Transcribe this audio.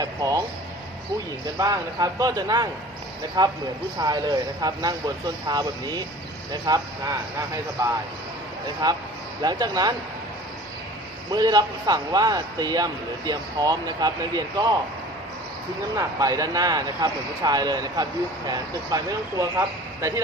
ของผู้หญิงกันบ้างนะครับ ก็จะนั่งนะครับเหมือนผู้ชายเลยนะครับ นั่งบนส้นเท้าแบบนี้นะครับนั่งให้สบาย นะครับ หลังจากนั้น เมื่อได้รับคำสั่งว่าเตรียมหรือเตรียมพร้อมนะครับ นักเรียนก็ ทิ้งน้ำหนักไปด้านหน้านะครับ เหมือนผู้ชายเลยนะครับยืดแขนตึกไปไม่ต้องกลัวครับ แต่ที่